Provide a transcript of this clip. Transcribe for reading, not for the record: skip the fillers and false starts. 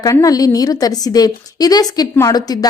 ಕಣ್ಣಲ್ಲಿ ನೀರು ತರಿಸಿದೆ. ಇದೇ ಸ್ಕಿಟ್ ಮಾಡುತ್ತಿದ್ದ.